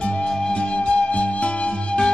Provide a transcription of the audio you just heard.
(no speech)